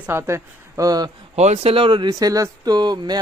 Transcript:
साथ है। होलसेलर और रिसेलर्स तो मैं।